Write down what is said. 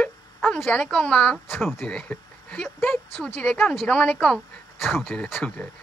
啊，毋是按呢讲吗？厝一个。对，厝一个，敢毋是拢按呢讲？厝一个，厝一个。